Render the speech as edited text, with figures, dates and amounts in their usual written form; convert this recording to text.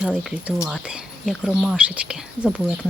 Почали квітувати, як ромашечки. Забула, як.